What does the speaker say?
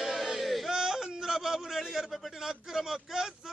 చంద్రబాబు నాయుడు గారిపై పెట్టిన అక్రమ కేసు.